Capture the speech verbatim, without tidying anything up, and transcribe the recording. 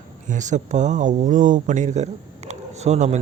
ஏசப்பா அவ்வளோ பண்ணியிருக்காரு. ஸோ நம்ம.